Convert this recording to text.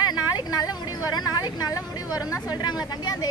நாளைக்கு நல்ல முடிவு வரும், நாளைக்கு நல்ல முடிவு வரும் தான் சொல்கிறாங்களே கண்டி அந்த.